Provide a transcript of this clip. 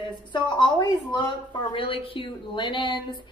So I always look for really cute linens.